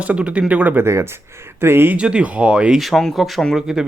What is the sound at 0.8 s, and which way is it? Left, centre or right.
Speech, right.